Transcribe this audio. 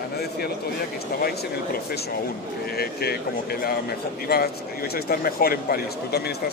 Ana decía el otro día que estabais en el proceso aún, que como que ibais a estar mejor en París. Tú también estás.